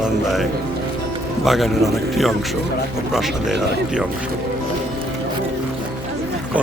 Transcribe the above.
বারান্দায় বাগানের আরেকটি অংশ ও প্রাসাদের আরেকটি অংশ।